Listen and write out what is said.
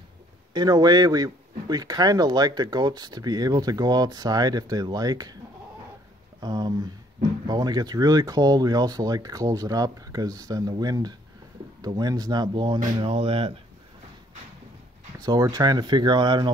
In a way, we kind of like the goats to be able to go outside if they like. But when it gets really cold, we also like to close it up because then the wind's not blowing in and all that. So we're trying to figure out, I don't know.